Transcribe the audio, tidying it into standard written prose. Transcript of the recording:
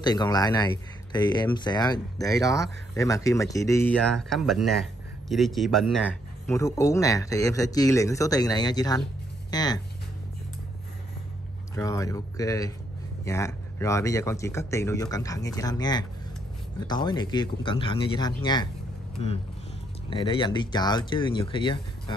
Tiền còn lại này thì em sẽ để đó để mà khi mà chị đi khám bệnh nè, chị đi trị bệnh nè, mua thuốc uống nè, thì em sẽ chia liền cái số tiền này nha chị Thanh nha. Rồi ok. Dạ, rồi bây giờ con chị cất tiền đồ vô cẩn thận nha chị Thanh nha. Rồi tối này kia cũng cẩn thận nha chị Thanh nha. Ừ. Này để dành đi chợ chứ nhiều khi á.